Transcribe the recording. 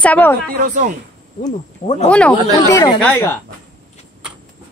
Sabor. ¿Cuántos tiros son? Uno. Uno, un tiro. Que caiga.